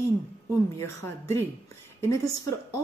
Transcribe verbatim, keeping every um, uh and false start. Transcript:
En omega drie. En dit is veral